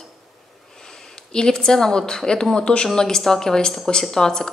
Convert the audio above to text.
Или в целом, вот, я думаю, тоже многие сталкивались с такой ситуацией.